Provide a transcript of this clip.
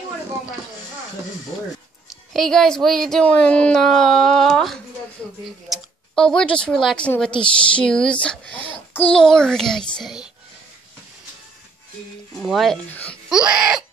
Hey guys, what are you doing? Oh, we're just relaxing with these shoes. Glory, I say. What?